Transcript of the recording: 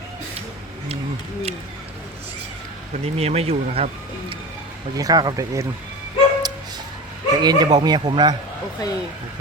วันนี้เมียไม่อยู่นะครับ มากินข้าวกับเด็กเอ็น เด็กเอ็นจะบอกเมียผมนะ โอเค โอเค